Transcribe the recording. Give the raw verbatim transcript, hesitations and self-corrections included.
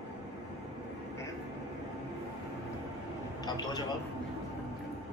अब दो जवाब।